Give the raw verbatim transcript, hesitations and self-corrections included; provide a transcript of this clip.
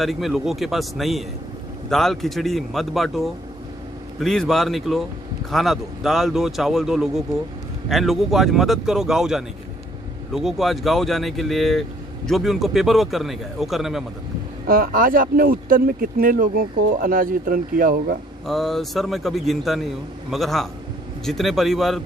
तारीख में लोगों के पास नहीं है। दाल खिचड़ी मत बांटो, प्लीज़ बाहर निकलो, खाना दो, दाल दो, चावल दो लोगों को। एंड लोगों को आज मदद करो गांव जाने के लिए। लोगों को आज गांव जाने के लिए जो भी उनको पेपर वर्क करने का है वो करने में मदद करो। आज आपने उत्तन में कितने लोगों को अनाज वितरण किया होगा? आ, सर मैं कभी गिनता नहीं हूँ, मगर हाँ जितने परिवार।